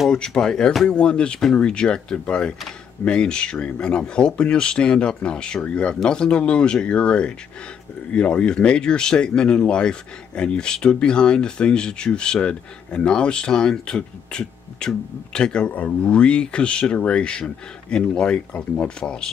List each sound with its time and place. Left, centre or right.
0.1 s speech: centre
15.6 s speech: left